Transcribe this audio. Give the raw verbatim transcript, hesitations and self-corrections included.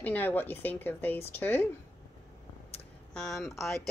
Let me know what you think of these two. Um, I